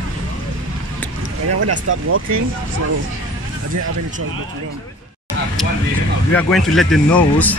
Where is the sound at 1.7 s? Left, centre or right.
Right.